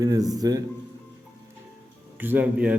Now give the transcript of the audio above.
Evinizde güzel bir yer.